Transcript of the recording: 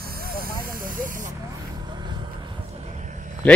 ดอกไม้ยังเหลือเยอะขนาด